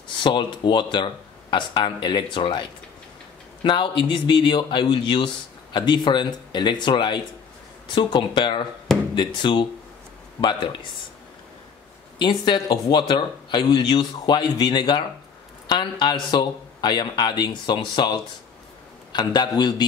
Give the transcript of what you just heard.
Salt water as an electrolyte. Now in this video I will use a different electrolyte to compare the two batteries. Instead of water, I will use white vinegar, and also I am adding some salt, and that will be